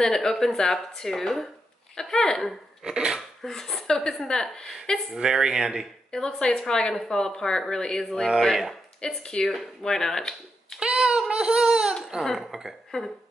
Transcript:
Then it opens up to a pen. So isn't that, it's very handy. It looks like it's probably going to fall apart really easily, but yeah. It's cute. Why not? Oh, my head. Oh, okay.